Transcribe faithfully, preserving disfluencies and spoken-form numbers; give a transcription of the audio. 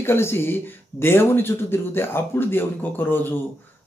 కలిసి దేవుని చుట్టూ తిరిగితే అప్పుడు దేవునికి ఒక రోజు.